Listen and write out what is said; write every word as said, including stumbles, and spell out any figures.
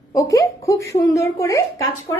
ওকে, খুব সুন্দর করে কাজ করা।